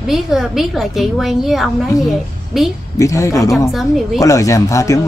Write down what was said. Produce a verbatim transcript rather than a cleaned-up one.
Biết biết là chị quen với ông đó như vậy, biết. Biết hết rồi đúng không? Có lời gièm pha tiếng.